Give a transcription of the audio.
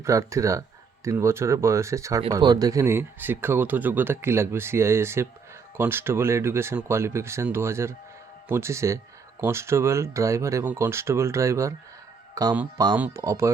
প্রার্থীরা 3 বছরের বয়সে ছাড়। এরপর দেখে নিই শিক্ষাগত যোগ্যতা কী লাগবে। CISF constable education qualification 2025-এ constable driver এবং constable driver cum pump.